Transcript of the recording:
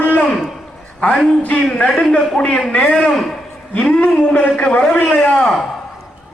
உள்ளம் அஞ்சி நடுங்கக்கூடிய நேரம் இன்னும் உங்களுக்கு வரவில்லையா?